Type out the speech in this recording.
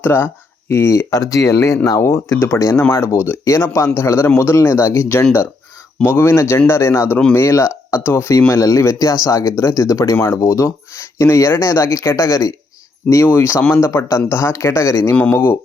ಈ ಅರ್ಜಿಯಲ್ಲಿ ನಾವು ತಿದ್ದುಪಡಿಯನ್ನು ಮಾಡ್ಬೋದು. ಏನಪ್ಪ ಅಂತ ಹೇಳಿದ್ರೆ, ಮೊದಲನೇದಾಗಿ ಜೆಂಡರ್. ಮಗುವಿನ ಜೆಂಡರ್ ಏನಾದರೂ ಮೇಲ ಅಥವಾ ಫೀಮೇಲಲ್ಲಿ ವ್ಯತ್ಯಾಸ ಆಗಿದ್ದರೆ ತಿದ್ದುಪಡಿ ಮಾಡ್ಬೋದು. ಇನ್ನು ಎರಡನೇದಾಗಿ ಕೆಟಗರಿ. ನೀವು ಸಂಬಂಧಪಟ್ಟಂತಹ ಕೆಟಗರಿ, ನಿಮ್ಮ ಮಗು.